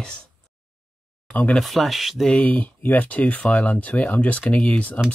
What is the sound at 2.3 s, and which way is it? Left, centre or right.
Speech, left.